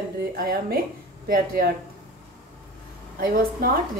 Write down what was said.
I am a patriot. I was not.